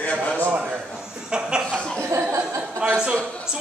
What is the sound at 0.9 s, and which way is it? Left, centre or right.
Chuckle, centre.